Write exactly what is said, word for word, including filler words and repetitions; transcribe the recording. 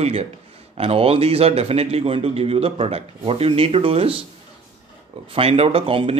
Will get. And all these are definitely going to give you the product. What you need to do is find out a combination.